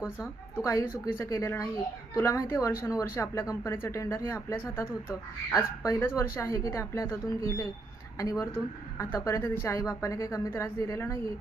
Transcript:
नकोस हं. तू काही चुकीचं केलेलं नाही. तुला माहिती आहे, वर्षानुवर्ष आपल्या कंपनीचं टेंडर हे आपल्याच हातात होतं. आज पहिलंच वर्ष आहे की ते आपल्या हातातून गेले आणि वरतून आतापर्यंत तिच्या आईबापाने काही कमी त्रास दिलेला नाही.